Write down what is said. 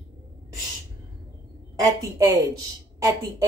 Psh, at the edge. At the